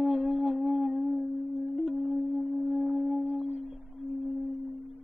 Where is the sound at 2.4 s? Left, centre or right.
Centre.